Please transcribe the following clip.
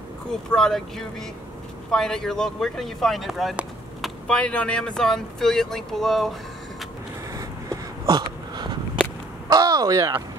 Cool product, Joovy. Find it at your local. Where can you find it, Rudd? Find it on Amazon, affiliate link below. Oh yeah.